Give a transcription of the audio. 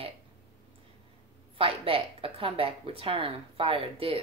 Fight back, a comeback, return, fire, this.